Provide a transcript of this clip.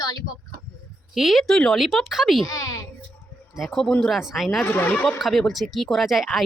Lollipop খাবো। কি, তুই ললিপপ খাবি? হ্যাঁ। দেখো বন্ধুরা, সাইনাজ ললিপপ খাবে বলছে, কি করা যায়?